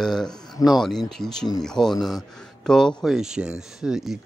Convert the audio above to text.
闹铃提醒以后呢，都会显示一。